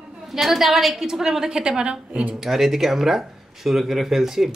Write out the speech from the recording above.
যেন আবার কিছুক্ষণের মধ্যে খেতে পারো। আর এদিকে আমরা শুরু করে ফেলছি।